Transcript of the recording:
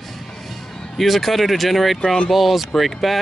Use a cutter to generate ground balls, break bat.